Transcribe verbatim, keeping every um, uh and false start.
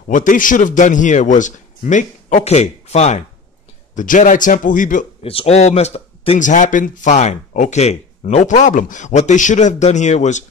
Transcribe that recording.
What they should have done here was make, okay, fine. The Jedi Temple he built, it's all messed up. Things happen, fine, okay, no problem. What they should have done here was